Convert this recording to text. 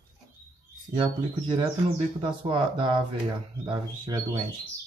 E aplico direto no bico da ave aí, ó, da ave que estiver doente.